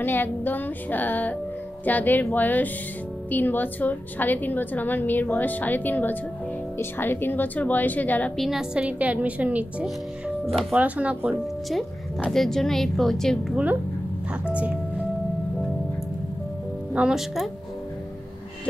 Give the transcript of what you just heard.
মানে একদম যাদের বয়স 3 বছর, 3.5 বছর, আমার মেয়ের বয়স 3.5 বছর, এই 3.5 বছর বয়সে যারা প্রি নার্সারিতে অ্যাডমিশন নিচ্ছে বা পড়াশোনা করছে, তাদের জন্য এই প্রজেক্টগুলো থাকছে। নমস্কার।